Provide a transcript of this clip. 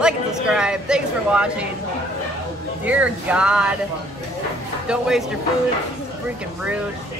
Like and subscribe. Thanks for watching. Dear God, don't waste your food. It's freaking rude.